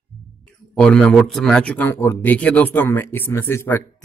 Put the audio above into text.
और मैं व्हाट्सएप में आ चुका हूं और देखिए दोस्तों, मैं इस मैसेज पर